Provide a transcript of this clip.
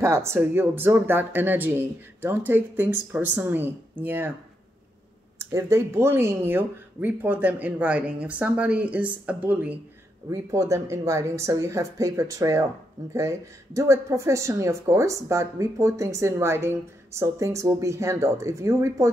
So you absorb that energy. Don't take things personally. Yeah. If they bullying you, report them in writing. If somebody is a bully, report them in writing so you have paper trail, okay? Do it professionally, of course, but report things in writing so things will be handled. If you report